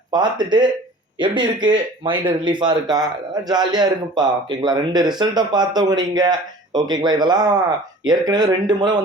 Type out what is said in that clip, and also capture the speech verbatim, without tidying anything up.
பார்த்துட்டு எப்படி இருக்கு, மைண்டு ரிலீஃபாக இருக்கா, இதெல்லாம் ஜாலியாக இருக்குப்பா, ஓகேங்களா? ரெண்டு ரிசல்ட்டை பார்த்தவங்க நீங்கள், ஓகேங்களா? இதெல்லாம் ஏற்கனவே ரெண்டு முறை வந்து.